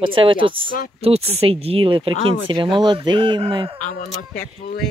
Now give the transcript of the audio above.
Оце ви тут сиділи, прикинь собі, молодими. А воно тепле.